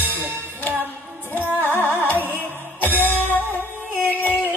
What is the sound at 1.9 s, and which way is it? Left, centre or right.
Music, left.